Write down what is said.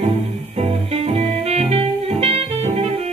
(no speech)